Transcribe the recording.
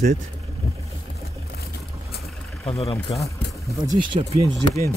Panoramka 25 900.